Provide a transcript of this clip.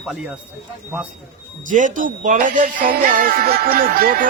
পালিয়ে আসছে বাঁচতে। যেহেতু বামেদের সঙ্গে আইএসএফের কোনো জোট।